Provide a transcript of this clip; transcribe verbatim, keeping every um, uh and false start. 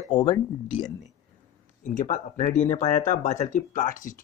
Own D N A, इनके पास अपना ही DNA पाया जाता है। बात चलती है प्लास्टिड।